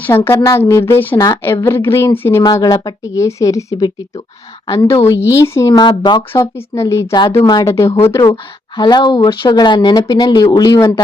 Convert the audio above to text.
ಶಂಕರ್ನಾಗ್ ನಿರ್ದೇಶನ ಎವರ್ಗ್ರೀನ್ ಸಿನಿಮಾಗಳ ಪಟ್ಟಿಗೆ ಸೇರಿಸಿಬಿಟ್ಟಿತ್ತು. ಅಂದು ಈ ಸಿನಿಮಾ ಬಾಕ್ಸ್ ಆಫೀಸ್ನಲ್ಲಿ ಜಾದೂ ಮಾಡದೆ ಹೋದ್ರೂ ಹಲವು ವರ್ಷಗಳ ನೆನಪಿನಲ್ಲಿ ಉಳಿಯುವಂತಹ.